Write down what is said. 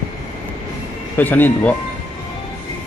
Poi chanin bo.